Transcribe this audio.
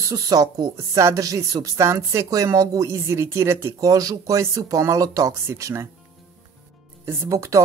U soku sadrži supstance koje mogu iziritirati kožu, koje su pomalo toksične. Zbog toga